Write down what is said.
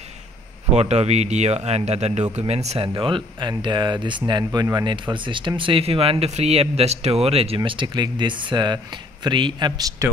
Photo, video and other documents and all, and this 9.184 system. So if you want to free up the storage, you must click this free up